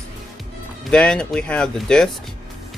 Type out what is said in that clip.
Then we have the disc.